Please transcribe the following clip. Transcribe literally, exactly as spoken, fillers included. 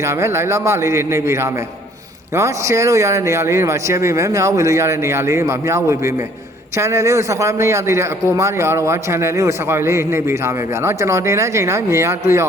ထားမယ် like လက်မလေးတွေနှိပ်ပေးထားမယ်နော် share လို့ရတဲ့နေရာလေးတွေမှာ share ပေးမယ်မျှဝေလို့ရတဲ့နေရာလေးတွေမှာမျှဝေပေးမယ် channel လေးကို subscribe မလုပ်ရသေးတဲ့အကိုမတွေအားလုံးက channel လေးကို subscribe လေးနှိပ်ပေးထားမယ်ဗျာနော်ကျွန်တော်တင်တဲ့ချိန်တိုင်းမြင်ရတွေ့ရ။